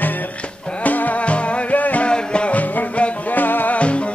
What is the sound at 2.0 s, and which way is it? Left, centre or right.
Music, left.